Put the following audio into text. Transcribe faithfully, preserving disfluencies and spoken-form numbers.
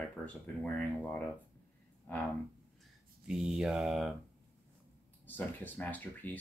Diapers I've been wearing a lot of. Um, the uh, Sunkissed Masterpiece.